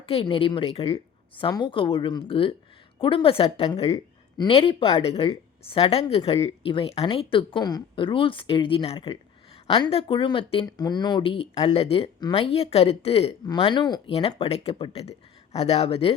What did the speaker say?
வாழ்க்கை நெறிமுறைகள், சமூக ஒழுங்கு, குடும்ப சட்டங்கள், நெறிப்பாடுகள், சடங்குகள் இவை அனைத்துக்கும் ரூல்ஸ் எழுதினார்கள். அந்த குழுமத்தின் முன்னோடி அல்லது மைய கருத்து மனு என படைக்கப்பட்டது. அதாவது.